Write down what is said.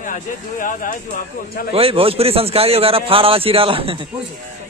जो याद आए, जो आपको अच्छा लगे। कोई भोजपुरी संस्कारी वगैरह फाड़ वाला चीर वाला।